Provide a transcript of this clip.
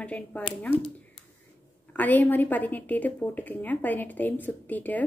பண்ணுறேன்னு பாருங்கள். அதே மாதிரி 18 இது போட்டுக்குங்க. 18 டைம் சுற்றிட்டு.